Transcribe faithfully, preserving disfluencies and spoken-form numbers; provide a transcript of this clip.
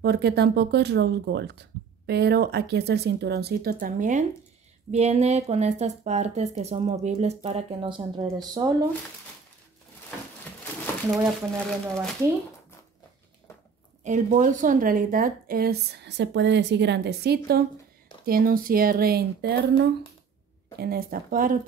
Porque tampoco es rose gold. Pero aquí está el cinturoncito también. Viene con estas partes que son movibles para que no se enrede solo. Lo voy a poner de nuevo aquí. El bolso en realidad es, se puede decir, grandecito. Tiene un cierre interno en esta parte.